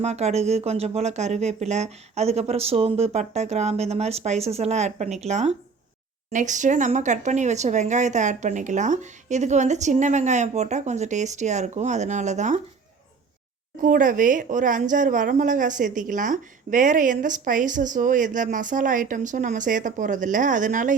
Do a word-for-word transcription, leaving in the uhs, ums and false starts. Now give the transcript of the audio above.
கடுகு, கொஞ்சம் போல் கருவேப்பிலை, அதுக்கப்புறம் சோம்பு, பட்டை, கிராம்பு இந்த மாதிரி ஸ்பைசஸ் எல்லாம் ஆட் பண்ணிக்கலாம். நெக்ஸ்ட்டு நம்ம கட் பண்ணி வச்ச வெங்காயத்தை ஆட் பண்ணிக்கலாம். இதுக்கு வந்து சின்ன வெங்காயம் போட்டால் கொஞ்சம் டேஸ்டியாக இருக்கும், அதனால தான். கூடவே ஒரு அஞ்சாறு வரமிளகா சேர்த்திக்கலாம். வேறு எந்த ஸ்பைசஸோ எந்த மசாலா ஐட்டம்ஸும் நம்ம சேர்த்த போகிறதில்ல, அதனால.